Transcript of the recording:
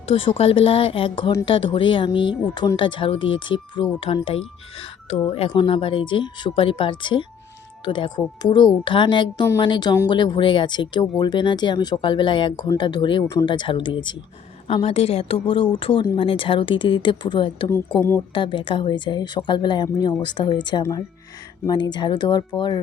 তো সকালবেলা 1 ঘন্টা ধরে আমি উঠোনটা ঝাড়ু দিয়েছি, পুরো উঠানটাই। তো এখন আবার এই যে সুপারি পারছে। তো দেখো পুরো উঠান একদম মানে জঙ্গলে ভরে গেছে, কেউ বলবে না যে আমি সকালবেলা 1 ঘন্টা ধরে উঠোনটা ঝাড়ু দিয়েছি। আমাদের এত বড় উঠোন, মানে ঝাড়ু দিতে দিতে পুরো একদম কোমরটা বেঁকা হয়ে যায়। সকালবেলা এমনই অবস্থা হয়েছে আমার, মানে ঝাড়ু দেওয়ার পর।